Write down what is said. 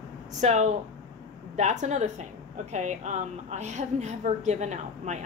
So that's another thing, okay? I have never given out my